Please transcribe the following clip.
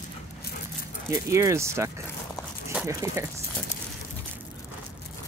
Your ear is stuck. Your ear is stuck.